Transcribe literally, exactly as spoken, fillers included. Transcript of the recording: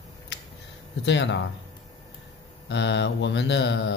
是这样的啊，呃，我们的。